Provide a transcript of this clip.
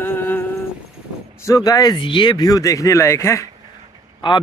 So guys ये view देखने लायक है। आप।